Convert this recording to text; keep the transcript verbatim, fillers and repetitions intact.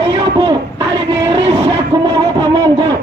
Ayubu alidhihirisha kumwogopa Mungu.